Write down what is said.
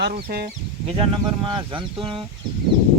સારું છે. બીજા નંબરમાં જંતુ.